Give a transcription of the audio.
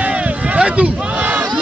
Etu.